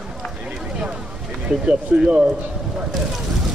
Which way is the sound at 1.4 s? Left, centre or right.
Right.